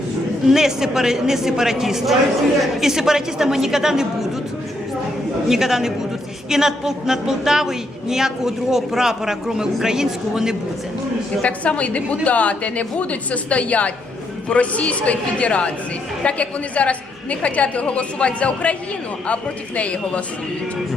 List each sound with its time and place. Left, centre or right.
0.4 s a woman's voice: centre
5.5 s a woman's voice: centre
11.4 s a woman's voice: left